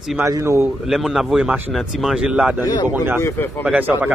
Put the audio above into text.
Imajine w, lè moun nan ap voye machin nan, ti manje l ladan li, bon kounye a, bagay sa yo pa ka.